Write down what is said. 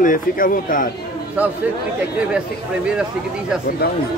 Ler, fique à vontade. Salmo 133, versículo 1, a seguir diz assim.